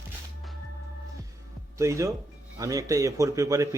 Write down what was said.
তো এই যে আমি একটা A4 পেপারে।